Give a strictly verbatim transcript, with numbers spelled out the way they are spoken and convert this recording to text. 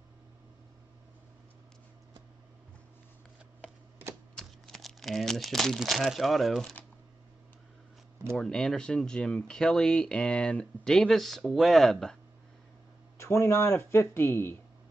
And this should be the patch auto. Morten Andersen, Jim Kelly, and Davis Webb. twenty-nine of fifty.